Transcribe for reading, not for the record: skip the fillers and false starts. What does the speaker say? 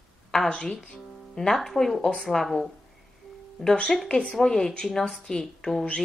A žiť na tvoju oslavu. Do všetkej svojej činnosti túži.